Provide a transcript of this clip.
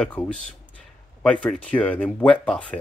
Circles, wait for it to cure, and then wet buff it.